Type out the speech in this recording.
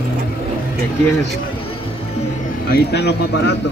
Y aquí es, ahí están los más baratos.